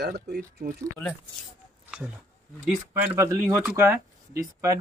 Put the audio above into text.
यार तो ये चूचू। चलो डिस्क पैड बदली हो चुका है, डिस्क पैड।